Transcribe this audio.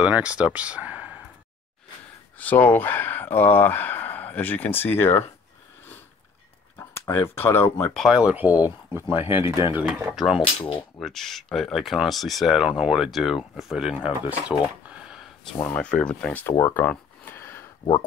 The next steps. So, as you can see here, I have cut out my pilot hole with my handy dandy Dremmel tool, which I can honestly say I don't know what I'd do if I didn't have this tool. It's one of my favorite things to work